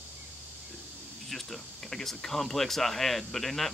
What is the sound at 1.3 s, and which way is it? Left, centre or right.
Speech, centre.